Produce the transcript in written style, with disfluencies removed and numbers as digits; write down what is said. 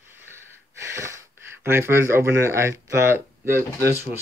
When I first opened it, I thought that this was